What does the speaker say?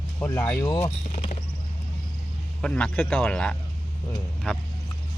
คนหลายอยู่ คนมักคือเก่าหั่นละ เออ ครับ